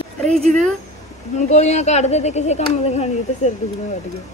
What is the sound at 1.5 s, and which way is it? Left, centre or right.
Speech, left.